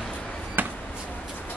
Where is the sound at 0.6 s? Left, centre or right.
Right.